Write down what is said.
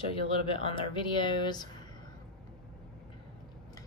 Show you a little bit on their videos.